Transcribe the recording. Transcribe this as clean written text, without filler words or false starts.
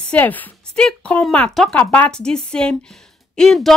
Sef still come out talk about this same industry.